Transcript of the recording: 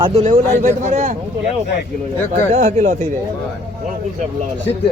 આદુ લેવું લાલભાઈ તમારે? 10 કિલો થઈ જાય. 70.